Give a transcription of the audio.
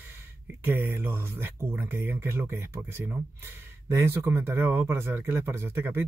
Que los descubran, que digan qué es lo que es, porque si no, dejen sus comentarios abajo para saber qué les pareció este capítulo.